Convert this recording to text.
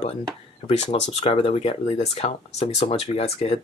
Button. Every single subscriber that we get really does count. So thank you so much if you guys can hit